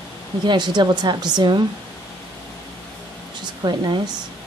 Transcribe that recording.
You can actually double tap to zoom, which is quite nice.